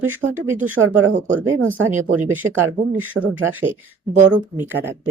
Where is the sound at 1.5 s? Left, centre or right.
Right.